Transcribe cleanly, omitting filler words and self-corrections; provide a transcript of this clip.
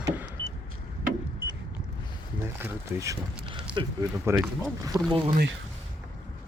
Не критично. Ну, відповідно, передній бампер фарбований.